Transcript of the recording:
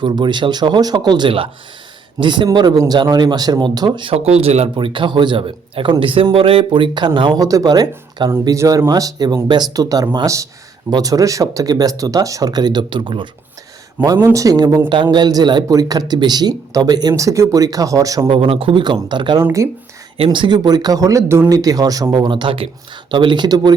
বরিশাল সহ সকল জেলা ডিসেম্বর এবং জানুয়ারি মাসের মধ্যে সকল জেলার পরীক্ষা হয়ে যাবে। এখন ডিসেম্বরে পরীক্ষা নাও হতে পারে, কারণ বিজয়ের মাস এবং ব্যস্ততার মাস, বছরের সবথেকে ব্যস্ততা সরকারি দপ্তরগুলোর। ময়মনসিংহ এবং টাঙ্গাইল জেলায় পরীক্ষার্থী বেশি, তবে এমসিকিউ পরীক্ষা হওয়ার সম্ভাবনা খুবই কম। তার কারণ কি? এমসিকিউ পরীক্ষা হলে দুর্নীতি হওয়ার সম্ভাবনা থাকে। তবে লিখিত।